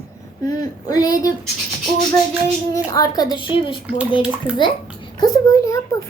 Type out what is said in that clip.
Lady Uğur Böceği'nin arkadaşıymış bu deniz kızı. Kızı böyle yapma.